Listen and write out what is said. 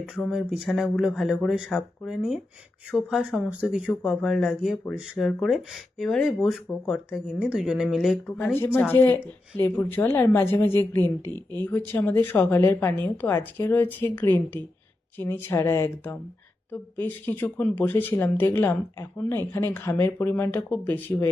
বেডরুমের বিছানাগুলো ভালো করে সাফ করে নিয়ে সোফা সমস্ত কিছু কভার লাগিয়ে পরিষ্কার করে এবারে বসবো কর্তা গিন্নি দুজনে মিলে একটুখানি মাঝে মাঝে লেবুর জল আর মাঝে মাঝে গ্রিন টি, এই হচ্ছে আমাদের সকালের পানীয়। তো আজকে রয়েছে গ্রিন টি, চিনি ছাড়া একদম। তো বেশ কিছুক্ষণ বসেছিলাম, দেখলাম এখন না এখানে ঘামের পরিমাণটা খুব বেশি হয়ে।